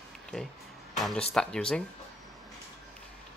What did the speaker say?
Okay, I'm just start using.